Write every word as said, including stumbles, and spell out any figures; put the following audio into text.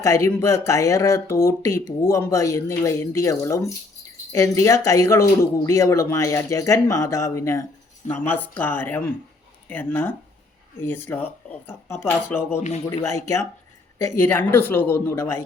കരിമ്പ്, കയറ്, തോട്ടി, പൂവമ്പ് എന്നിവ ഏന്തിയവളും ഏന്തിയ കൈകളോട് കൂടിയവളുമായ ജഗന്മാതാവിന് നമസ്കാരം എന്ന് ഈ ശ്ലോകം. അപ്പോൾ ആ ശ്ലോകം ഒന്നും കൂടി വായിക്കാം. ഈ രണ്ട് ശ്ലോകം ഒന്നുകൂടെ വായിക്കാം.